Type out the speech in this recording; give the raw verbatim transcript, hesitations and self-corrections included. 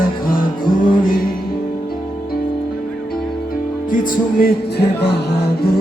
দেখা ঘুড়ি, কিছু মিথ্যে বাহাদুর।